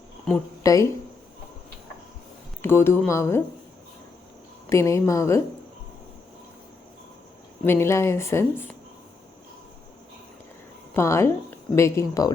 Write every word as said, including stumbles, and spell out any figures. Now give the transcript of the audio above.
முட்டை, கோதுமை மாவு, தினை மாவு, வெனிலா எசன்ஸ், பால், பேக்கிங் பவுடர்.